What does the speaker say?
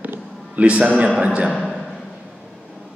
Lisannya tajam.